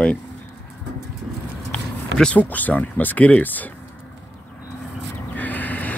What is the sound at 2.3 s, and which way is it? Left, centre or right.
Speech, left.